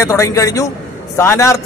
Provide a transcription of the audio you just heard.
തുടങ്ങിക്കഴിഞ്ഞു. സ്ഥാനാർത്ഥി.